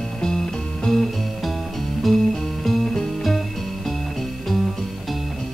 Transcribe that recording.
(no speech)